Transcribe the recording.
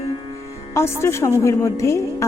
অস্ত্রসমূহের মধ্যে।